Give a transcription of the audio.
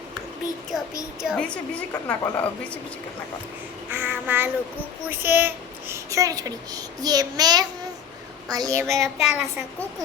બીજો બીજો. બીજી બીજી કરી નાખો, લાવો, બીજી બીજી કરી નાખો. આ મારું કુકુ છે. सॉरी सॉरी, ये मैं हूँ और ये मेरा प्यारा सा कुकू.